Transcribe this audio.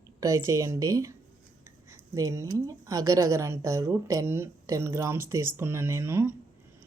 Try చేయండి. దీన్ని agar agar అంటారు. 10 గ్రామ్స్ తీసుకున్నా నేను.